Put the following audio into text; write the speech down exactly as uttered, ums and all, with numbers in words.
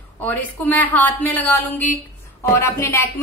और इसको मैं हाथ में लगा लूंगी और अपने नेक में।